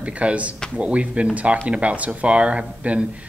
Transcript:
Because what we've been talking about so far have been